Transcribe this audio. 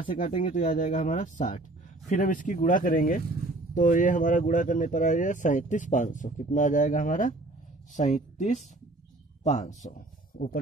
से काटेंगे तो ये आ जाएगा हमारा 60। फिर हम इसकी गुणा करेंगे तो ये हमारा गुणा करने पर आ जाएगा 37,500। कितना आ जाएगा हमारा 37,500। ऊपर।